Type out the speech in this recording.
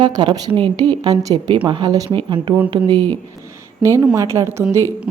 Corruption ఏంటి అని చెప్పి మహాలక్ష్మి అంటూ ఉంటుంది. నేను మాట్లాడుతుంది.